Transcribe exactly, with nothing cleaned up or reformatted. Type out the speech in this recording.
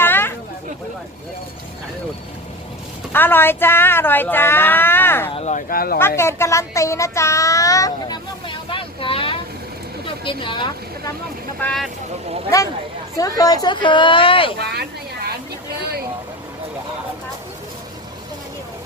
อร่อยจ้า อร่อยจ้า อร่อยก็อร่อย ป้าเกตการันตีนะจ๊ะ กระม่วงไม่เอาบ้างคะ คุณชอบกินเหรอกระม่วงหิมพานต์ นั่นซื้อเคยซื้อเคย หวานหวานยิบเลย